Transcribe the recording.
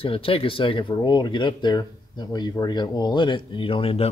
It's going to take a second for oil to get up there. That way you've already got oil in it and you don't end up